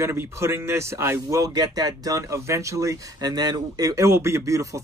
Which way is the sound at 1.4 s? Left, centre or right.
Right.